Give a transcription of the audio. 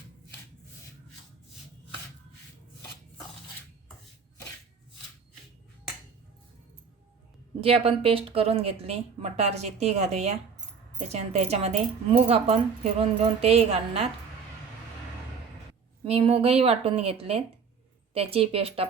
जे आपण पेस्ट करून घेतली मटारची ती घालूया. त्याच्यानंतर याच्यामध्ये मूग आपण फिरून घेऊन तेही घालणार. मी मूगही वाटून घेतलेत, त्याची पेस्ट.